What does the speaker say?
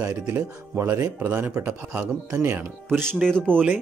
കാര്യത്തിൽ വളരെ പ്രധാനപ്പെട്ട ഭാഗം തന്നെയാണ്. പുരുഷന്റേതുപോലെ.